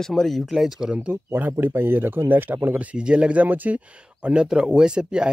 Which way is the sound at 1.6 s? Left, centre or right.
Right.